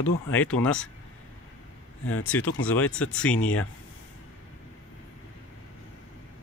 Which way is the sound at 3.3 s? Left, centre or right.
Left.